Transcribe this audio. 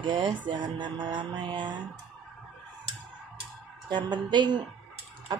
Guys, jangan lama-lama ya. Yang penting.